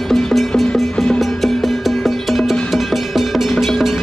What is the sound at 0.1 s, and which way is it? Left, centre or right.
Music, centre.